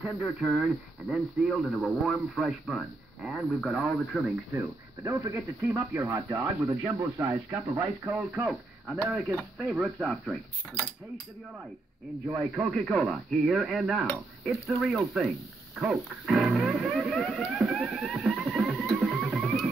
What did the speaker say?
Tender turn and then sealed into a warm, fresh bun. And we've got all the trimmings, too. But don't forget to team up your hot dog with a jumbo-sized cup of ice-cold Coke, America's favorite soft drink. For the taste of your life, enjoy Coca-Cola here and now. It's the real thing. Coke.